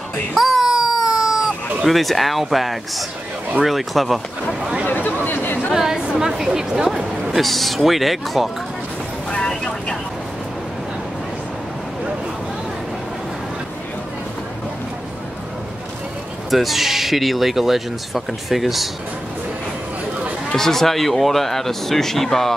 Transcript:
Look at these owl bags. Really clever. This market keeps going. This sweet egg clock. Those shitty League of Legends fucking figures. This is how you order at a sushi bar.